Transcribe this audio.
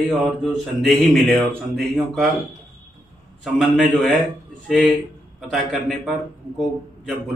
और जो संदेही मिले और संदेहियों का संबंध में जो है इसे पता करने पर उनको जब।